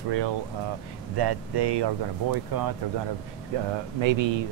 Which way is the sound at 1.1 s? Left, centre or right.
Right.